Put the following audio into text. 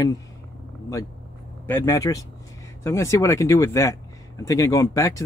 like bed mattress. So I'm going to see what I can do with that. I'm thinking of going back to